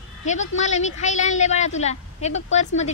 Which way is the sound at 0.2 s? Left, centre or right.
Left.